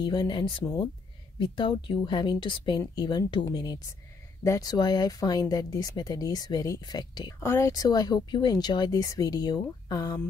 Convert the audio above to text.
Even and smooth without you having to spend even 2 minutes. That's why I find that this method is very effective. Alright, so I hope you enjoyed this video.